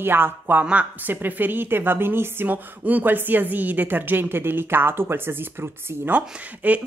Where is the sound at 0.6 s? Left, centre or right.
Centre.